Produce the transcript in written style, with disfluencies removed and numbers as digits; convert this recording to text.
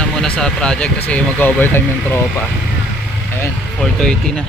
Muna sa project kasi mag-overtime yung tropa. Ayan, 4:30 na.